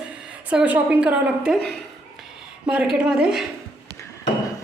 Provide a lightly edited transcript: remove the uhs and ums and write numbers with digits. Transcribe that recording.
सगळं शॉपिंग करावं लागते मार्केटमध्ये.